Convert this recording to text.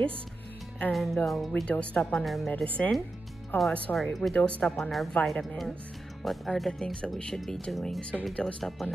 And we dosed up on our medicine. Oh, sorry, we dosed up on our vitamins. What are the things that we should be doing? So we dosed up on